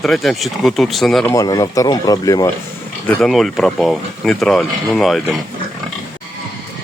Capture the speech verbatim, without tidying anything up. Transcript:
В третьем щитку тут все нормально, на втором проблема, где-то ноль пропав, нейтраль, ну, найдем.